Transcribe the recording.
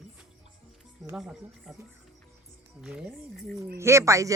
लाव हात लाव, हात लाव. Very good. हे पाहिजे.